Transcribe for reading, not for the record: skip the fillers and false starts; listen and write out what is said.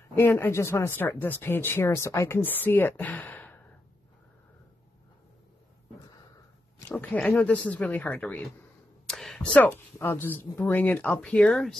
And I just want to start this page here so I can see it. Okay, I know this is really hard to read. So I'll just bring it up here.